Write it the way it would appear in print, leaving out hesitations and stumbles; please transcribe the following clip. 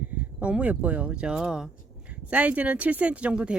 너무 예뻐요. 그죠? 사이즈는 7cm 정도.